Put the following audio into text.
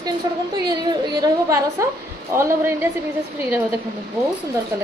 Screenshot କରନ୍ତୁ। ଇଏ ରହିବ 1200, all over India shipping charge free ରହିବ। ଦେଖନ୍ତୁ, ବହୁତ ସୁନ୍ଦର କଲେକ୍ସନ୍।